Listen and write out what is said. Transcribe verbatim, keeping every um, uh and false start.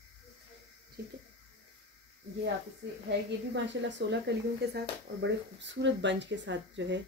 ठीक है। ये आप इसे है, ये भी माशाल्लाह सोलह कलियों के साथ और बड़े खूबसूरत बंच के साथ जो है।